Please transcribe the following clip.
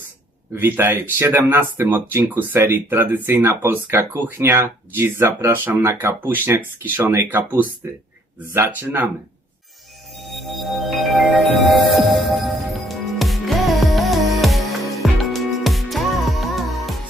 Witaj w 17. odcinku serii Tradycyjna Polska Kuchnia. Dziś zapraszam na kapuśniak z kiszonej kapusty. Zaczynamy!